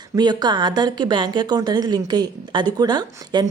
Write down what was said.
మీ యొక్క ఆధార్కి bank account అనేది link అయ్యి, అది కూడా.